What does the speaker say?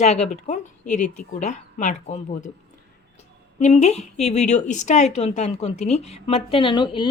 ಜಾಗ ಬಿಟ್ಕೊಂಡು ಈ ರೀತಿ ಕೂಡ ಮಾಡ್ಕೊಬೋದು. ನಿಮಗೆ ಈ ವಿಡಿಯೋ ಇಷ್ಟ ಆಯಿತು ಅಂತ ಅಂದ್ಕೊತೀನಿ. ಮತ್ತು ನಾನು ಎಲ್ಲ.